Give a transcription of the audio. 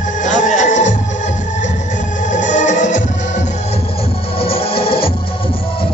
Навряд.